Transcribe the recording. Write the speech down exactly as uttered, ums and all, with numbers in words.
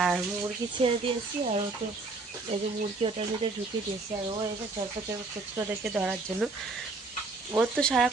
আর মুরগি ছেড়ে দিয়েছি, আর ও তো এই যে মুরগি ওটার ভিতরে ঢুকিয়ে দিয়েছে, আর ও এসে চরপা চরপা করছে ওদেরকে ধরার জন্য। ও তো সারা।